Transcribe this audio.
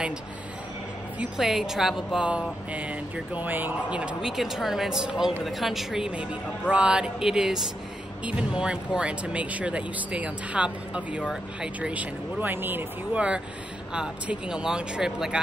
If you play travel ball and you're going, to weekend tournaments all over the country, maybe abroad, it is even more important to make sure that you stay on top of your hydration. What do I mean? If you are taking a long trip like